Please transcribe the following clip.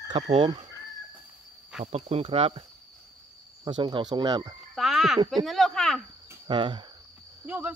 ครับผม ขอบพระคุณครับ มาส่งข้าวส่งน้ำ จ้า เป็นนั่นเลยค่ะ อยู่แบบ